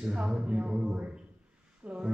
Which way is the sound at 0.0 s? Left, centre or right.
Centre.